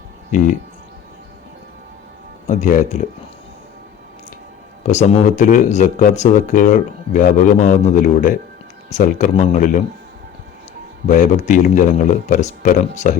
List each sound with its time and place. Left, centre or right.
0.3 s speech: left
2.5 s speech: left
4.9 s speech: left
11.1 s speech: left